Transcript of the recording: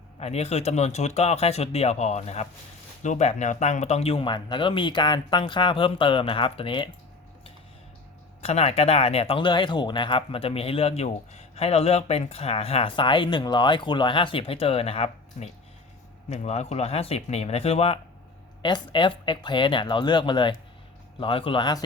อันนี้คือจำนวนชุดก็เอาแค่ชุดเดียวพอนะครับ รูปแบบแนวตั้งไม่ต้องยุ่งมัน แล้วก็มีการตั้งค่าเพิ่มเติมนะครับ ตัวนี้ ขนาดกระดาษเนี่ยต้องเลือกให้ถูกนะครับ มันจะมีให้เลือกอยู่ ให้เราเลือกเป็นหาไซส์100คูณ150ให้เจอนะครับ นี่100คูณ150นี่มันจะขึ้นว่า SF Express เนี่ยเราเลือกมาเลย100คูณ150